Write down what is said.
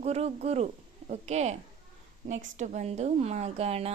ಗುರು ಗುರು. Okay, next ಬಂದು ಮಗಣ.